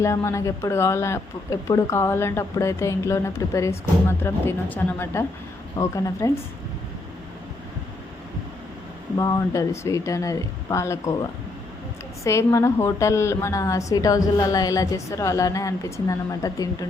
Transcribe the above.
ఇలా మనకి ఎప్పుడు కావాలంటే అప్పుడైతే ఇంట్లోనే ప్రిపేర్ చేసుకుని మాత్రం తినొచ్చు అనమాట. ఓకేనా ఫ్రెండ్స్, బాగుంటుంది స్వీట్ అనేది పాలకోవా. సేమ్ మన హోటల్ మన స్వీట్ హౌస్లో అలా ఎలా చేస్తారో అలానే అనిపించింది అనమాట తింటుంటే.